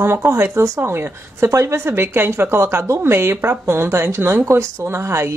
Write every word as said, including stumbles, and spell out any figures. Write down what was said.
Forma correta da sua unha. Você pode perceber que a gente vai colocar do meio pra ponta, a gente não encostou na raiz.